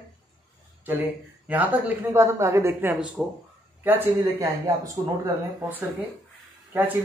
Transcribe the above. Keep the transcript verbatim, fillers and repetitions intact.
चलिए यहाँ तक लिखने के बाद हम आगे देखते हैं अब इसको क्या चेंज लेके आएंगे। आप इसको नोट कर लें पॉज करके, क्या चेंज।